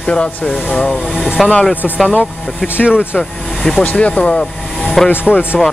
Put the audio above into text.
Операции. Устанавливается станок, фиксируется, и после этого происходит сварка.